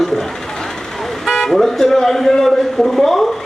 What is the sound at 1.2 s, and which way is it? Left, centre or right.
Speech, centre.